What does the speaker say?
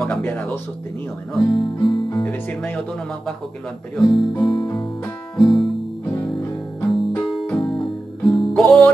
A cambiar a do sostenido menor, es decir, medio tono más bajo que lo anterior.